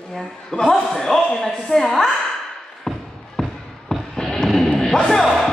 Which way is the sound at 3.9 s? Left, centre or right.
Centre.